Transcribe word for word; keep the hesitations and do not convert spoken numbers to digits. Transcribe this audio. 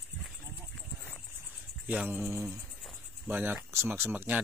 Yang banyak semak-semaknya.